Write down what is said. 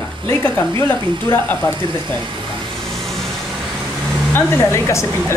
Leica cambió la pintura a partir de esta época. Antes la Leica se pintaba.